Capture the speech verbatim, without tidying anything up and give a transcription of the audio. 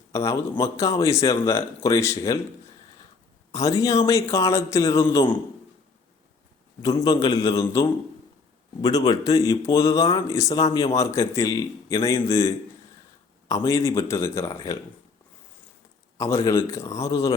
அதாவது மக்காவை சேர்ந்த குறைஷிகள் அறியாமை காலத்திலிருந்தும் துன்பங்களிலிருந்தும் விடுபட்டு இப்போதுதான் இஸ்லாமிய மார்க்கத்தில் இணைந்து அமைதி பெற்றிருக்கிறார்கள். அவர்களுக்கு ஆறுதல்.